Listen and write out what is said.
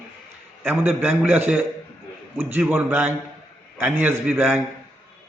এর মধ্যে ব্যাঙ্কগুলি আছে উজ্জীবন bank, NESB bank.